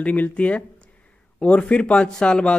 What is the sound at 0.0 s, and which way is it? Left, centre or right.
Speech, left.